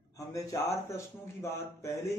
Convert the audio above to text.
हमने चार प्रश्नों की बात पहले।